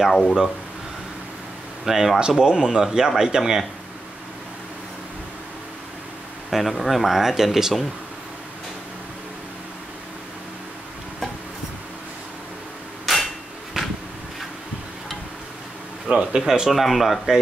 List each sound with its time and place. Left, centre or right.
0.1 s speech: centre
1.9 s speech: centre
6.5 s speech: centre
13.0 s hammer: centre
13.8 s a sound: centre
16.1 s speech: right
16.7 s speech: centre